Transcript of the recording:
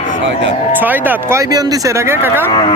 6 দাঁত। কয় বিয়ন দিছে এর আগে কাকা?